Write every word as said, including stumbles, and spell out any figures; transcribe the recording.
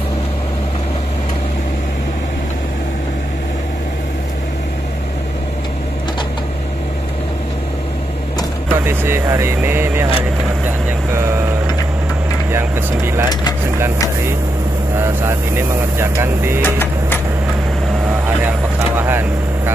Kondisi hari ini, ini hari pengerjaan yang ke yang kesembilan, sembilan hari. Eh, saat ini mengerjakan di eh, areal persawahan.